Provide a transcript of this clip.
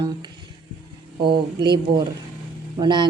Og labor. Muna.